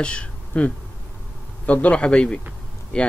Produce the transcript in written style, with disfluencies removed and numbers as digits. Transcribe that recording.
اتفضلوا حبايبي. يعني.